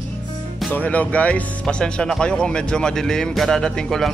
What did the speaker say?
So hello guys, pasensya na kayo kung medyo madilim. Karadating ko lang.